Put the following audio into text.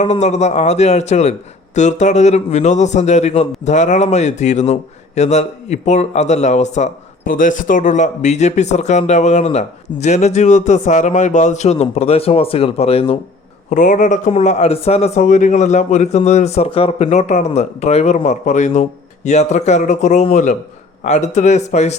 നടന്ന ആദ്യ ആഴ്ചകളിൽ തീർത്ഥാടകരും വിനോദസഞ്ചാരികളും ധാരാളമായി എത്തിയിരുന്നു. എന്നാൽ ഇപ്പോൾ അതല്ല അവസ്ഥ. പ്രദേശത്തോടുള്ള ബിജെപി സർക്കാരിന്റെ അവഗണന ജനജീവിതത്തെ സാരമായി ബാധിച്ചുവെന്നും പ്രദേശവാസികൾ പറയുന്നു. റോഡടക്കമുള്ള അടിസ്ഥാന സൗകര്യങ്ങളെല്ലാം ഒരുക്കുന്നതിൽ സർക്കാർ പിന്നോട്ടാണെന്ന് ഡ്രൈവർമാർ പറയുന്നു. യാത്രക്കാരുടെ കുറവ് മൂലം അടുത്തിടെ സ്പൈസ്